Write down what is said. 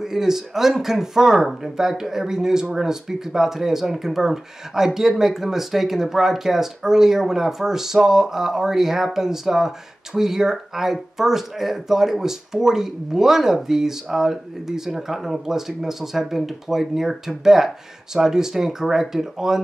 It is unconfirmed. In fact, every news we're going to speak about today is unconfirmed. I did make the mistake in the broadcast earlier when I first saw Already Happened's tweet here. I first thought it was 41 of these intercontinental ballistic missiles had been deployed near Tibet. So I do stand corrected on